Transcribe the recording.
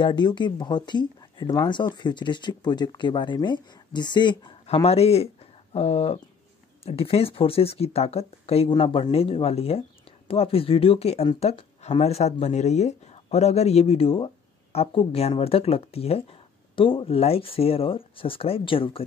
DRDO के बहुत ही advance और फ्यूचरिस्टिक प्रोजेक्ट के बारे में, जिससे हमारे डिफेंस फोर्सेस की ताकत कई गुना बढ़ने वाली है। तो आप इस वीडियो के अंत तक हमारे साथ बने रहिए और अगर ये वीडियो आपको ज्ञानवर्धक लगती है तो लाइक, शेयर और सब्सक्राइब जरूर करिए।